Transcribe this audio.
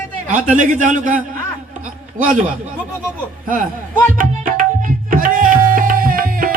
आता लगेच आणू का? वाजवा. गोपू गोपू. हा. बोल. अरे.